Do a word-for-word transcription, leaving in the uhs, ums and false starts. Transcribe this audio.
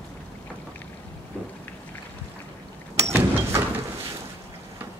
(no speech)